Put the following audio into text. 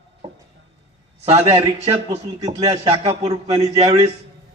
साध्या रिक्षात बसून तिथल्या शाखा प्रमुखांनी ज्यावेळेस.